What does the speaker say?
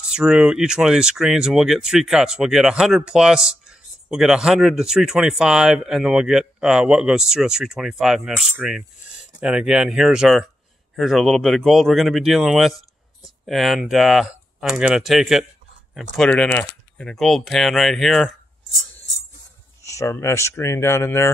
through each one of these screens, and we'll get three cuts. We'll get 100 plus, we'll get 100 to 325, and then we'll get what goes through a 325 mesh screen. And again, here's our little bit of gold we're going to be dealing with, and I'm going to take it and put it in a gold pan right here. Just our mesh screen down in there.